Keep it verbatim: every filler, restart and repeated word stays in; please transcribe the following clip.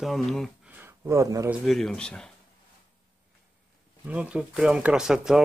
Там, ну, ладно, разберемся. Ну, тут прям красота.